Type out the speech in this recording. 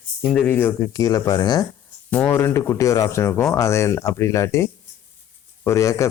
இந்த வீடியோவுக்கு கீழே பாருங்கள், மோருன்ட்டு குட்டி ஒரு ஆப்ஷன் இருக்கும். அதை அப்படி இல்லாட்டி ஒரு ஏக்கர்.